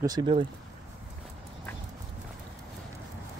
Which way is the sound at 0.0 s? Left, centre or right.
Centre.